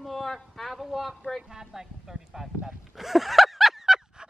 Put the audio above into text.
More. Have a walk break. Had like 35 steps.